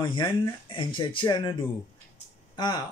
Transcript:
Hɛn nkyerɛkyerɛ no do a.